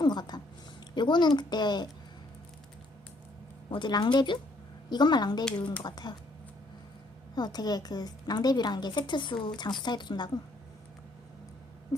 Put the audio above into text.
것 같아. 요거는 그때 뭐지, 랑데뷰? 이것만 랑데뷰인 것 같아요. 그래서 되게 그 랑데뷰랑 이게 세트 수 장수 차이도 좀 나고.